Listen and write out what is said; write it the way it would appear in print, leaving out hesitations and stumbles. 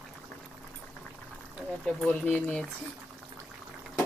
একটা বোল নিয়ে নিয়েছি।